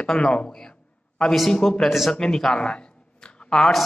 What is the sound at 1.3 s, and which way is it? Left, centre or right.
Speech, centre.